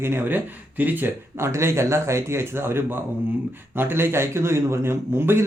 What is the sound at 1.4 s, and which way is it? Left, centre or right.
A man's voice, right.